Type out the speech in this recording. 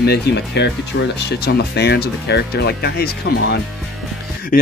Making him a caricature that shits on the fans of the character. Like, guys, come on.